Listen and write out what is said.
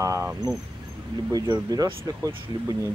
Ну, либо идешь берешь, если хочешь, либо не.